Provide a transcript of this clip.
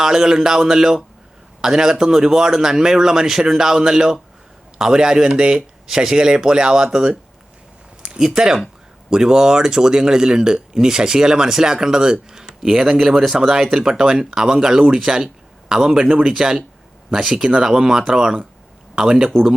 ആളുകളുണ്ടാവുന്നല്ലോ, അതിനകത്തുനിന്ന് ഒരുപാട് നന്മയുള്ള മനുഷ്യരുണ്ടാവുന്നല്ലോ, അവരാരും എന്തേ ശശികലയെ പോലെ ആവാത്തത്? ഇത്തരം ഒരുപാട് ചോദ്യങ്ങൾ ഇതിലുണ്ട്. ഇനി ശശികല മനസ്സിലാക്കേണ്ടത്, ഏതെങ്കിലും ഒരു സമുദായത്തിൽപ്പെട്ടവൻ അവൻ കള്ളു കുടിച്ചാൽ, അവൻ പെണ്ണ് പിടിച്ചാൽ നശിക്കുന്നത് അവൻ മാത്രമാണ്, അവന്റെ കുടുംബം.